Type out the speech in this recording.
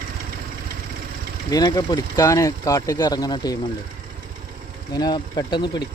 ഇതിനൊക്കെ പിടിക്കാൻ കാട്ടിലേക്ക് ഇറങ്ങുന്ന ടീമുണ്ട്. ഇതിനെ പെട്ടെന്ന്.